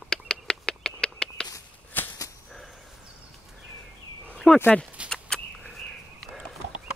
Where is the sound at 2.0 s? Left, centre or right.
Left.